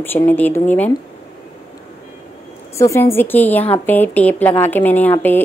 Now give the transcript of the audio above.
Description में दे दूँगी मैं। सो फ्रेंड्स देखिए यहाँ पे टेप लगा के मैंने यहाँ पे